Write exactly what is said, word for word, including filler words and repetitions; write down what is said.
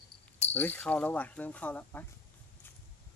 เฮ้ยเข้าแล้วว่ะ เริ่มเข้าแล้วไป